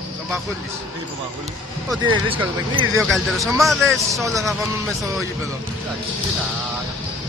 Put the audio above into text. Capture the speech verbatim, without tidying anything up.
Ο Παχούλης. Τι είπε ο Παχούλης; Ότι είναι δύσκολο παιχνίδι, δύο καλύτερες ομάδες, όλα θα φανούν μέσα στο γήπεδο. Εντάξει, κοίτα.